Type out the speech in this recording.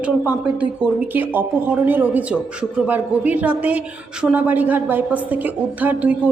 Petrol পাম্পের দুই কর্মীকে অপহরণের অভিযোগ। শুক্রবার গভীর রাতে সোনাবাড়িঘাট বাইপাস থেকে উদ্ধার দুই।